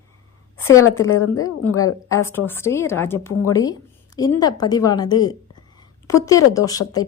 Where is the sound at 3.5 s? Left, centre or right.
Centre.